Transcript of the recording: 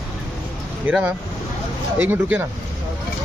Meera ma'am, एक minute रुके ना।